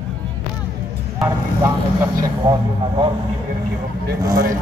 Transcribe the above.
Danes sem se vozil na gorski dirki v Muzeju, torej.